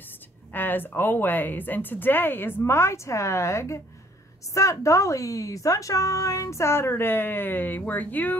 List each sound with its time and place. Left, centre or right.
0.5 s a woman's voice: left